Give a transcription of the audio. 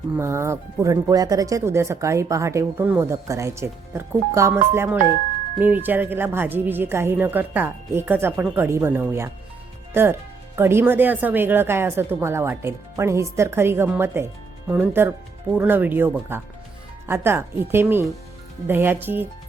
पुरणपोळ्या करायच्या आहेत, उद्या सकाळी पहाटे उठून मोदक करायचे. तर खूप काम असल्यामुळे मी विचार केला भाजी बिजी काही न करता एकच आपण कढी बनवूया. तर कढीमध्ये असं वेगळं काय असं तुम्हाला वाटेल, पण हीच तर खरी गंमत आहे, म्हणून तर पूर्ण व्हिडिओ बघा. आता इथे मी दह्याची